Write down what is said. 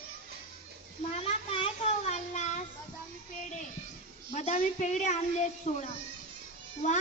मामा, काय खाऊ आणलास? बदामी पेढे, बदामी पेढे आणले 16. वा.